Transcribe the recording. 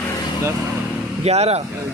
10, 11।